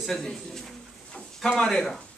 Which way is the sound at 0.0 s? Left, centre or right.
Centre.